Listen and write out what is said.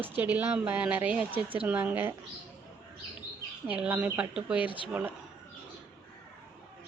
செடிலாம் நிறைய வச்சுருந்தாங்க. எல்லாமே பட்டு போயிருச்சு போல்.